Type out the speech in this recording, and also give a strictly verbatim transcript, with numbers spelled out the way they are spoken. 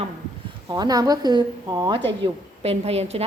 ำหอนำก็คือหอจะอยู่เป็นพยัญชนะ